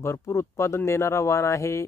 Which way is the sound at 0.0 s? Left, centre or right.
Left.